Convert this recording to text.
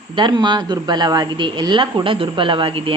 ಧರ್ಮ ದುರ್ಬಲವಾಗಿದೆ, ಎಲ್ಲ ಕೂಡ ದುರ್ಬಲವಾಗಿದೆ.